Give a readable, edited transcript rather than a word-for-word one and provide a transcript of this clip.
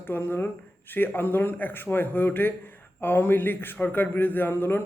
আন্দোলন, সেই আন্দোলন একসময় হয়ে ওঠে আওয়ামী লীগ সরকার বিরোধী আন্দোলন।